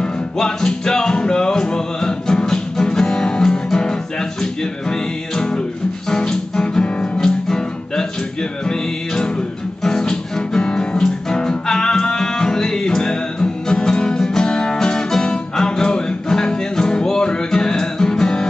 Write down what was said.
What you don't know, woman, is that you're giving me the blues. That you're giving me the blues. I'm leaving. I'm going back in the water again.